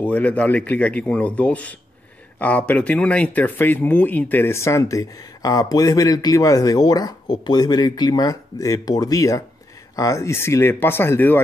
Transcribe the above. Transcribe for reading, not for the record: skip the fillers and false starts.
Poder darle clic aquí con los dos. Pero tiene una interface muy interesante. Puedes ver el clima desde hora o puedes ver el clima por día. Y si le pasas el dedo.